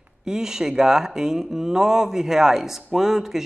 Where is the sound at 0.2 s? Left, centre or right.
Centre.